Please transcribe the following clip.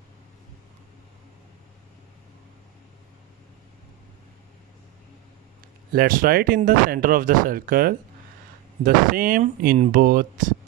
Let's write in the center of the circle the same in both.